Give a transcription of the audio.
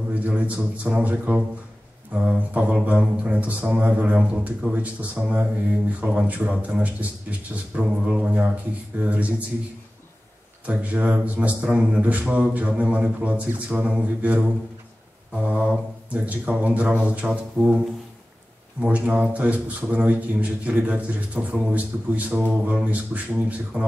Věděli, co nám řekl. Pavel Bém úplně to samé, William Poltikovič to samé, i Michal Vančura, ten naštěstí ještě promluvil o nějakých rizicích. Takže z mé strany nedošlo k žádné manipulaci, k cílenému výběru. A jak říkal Ondra na začátku, možná to je způsobeno i tím, že ti lidé, kteří v tom filmu vystupují, jsou velmi zkušení psychonauti.